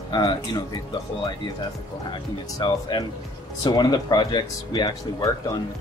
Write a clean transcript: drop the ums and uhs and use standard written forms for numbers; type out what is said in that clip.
You know, the whole idea of ethical hacking itself. And so one of the projects we actually worked on with